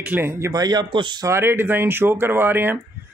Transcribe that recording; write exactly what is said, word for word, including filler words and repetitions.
देख लें, ये भाई आपको सारे डिज़ाइन शो करवा रहे हैं।